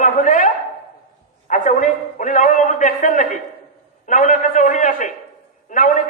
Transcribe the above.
মাহফুজে। আচ্ছা, উনি লৌহে মাহফুজ দেখছেন নাকি? না ওনার কাছে ওহী আসে? না উনি?